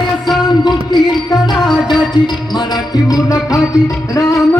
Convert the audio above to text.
सांगू कीर्त राजाची, मराठी मुलखाची राम.